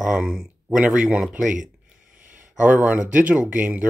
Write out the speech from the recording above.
whenever you want to play it. However, on a digital game,